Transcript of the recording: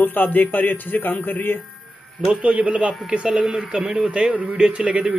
दोस्तों आप देख पा रही है अच्छे से काम कर रही है। दोस्तों ये बल्ब आपको कैसा लगा मुझे कमेंट में बताइए, और वीडियो अच्छी लगे तो।